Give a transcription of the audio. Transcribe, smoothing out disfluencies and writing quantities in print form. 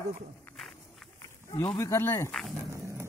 यो भी कर ले।